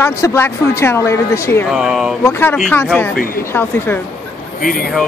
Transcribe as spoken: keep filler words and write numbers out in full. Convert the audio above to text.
Launch the Black Food Channel later this year. Um, what kind of eating content? Healthy. Healthy food. Eating healthy.